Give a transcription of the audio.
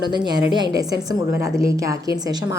ഒന്ന് ഞെരടി അതിന്റെ എസെൻസ് മുഴുവൻ അതിലേക്ക് ആക്കിയതിന് ശേഷം.